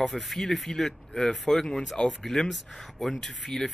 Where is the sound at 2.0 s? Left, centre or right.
Centre.